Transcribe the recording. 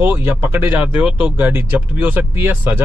हो या पकड़े जाते हो तो गाड़ी जब्त भी हो सकती है, सजा।